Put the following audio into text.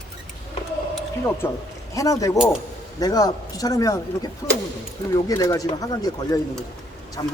필요 없죠. 해놔도 되고 내가 귀찮으면 이렇게 풀어놓으면 돼요. 그럼 여기에 내가 지금 하강기에 걸려 있는 거죠.